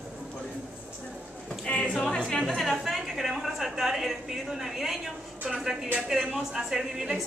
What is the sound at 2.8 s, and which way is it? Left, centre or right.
A woman's voice, centre.